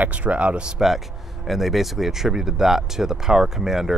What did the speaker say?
Extra out of spec, and they basically attributed that to the Power Commander.